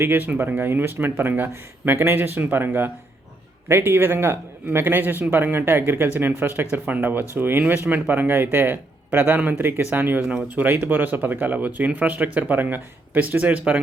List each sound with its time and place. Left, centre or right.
0.0 s speech: right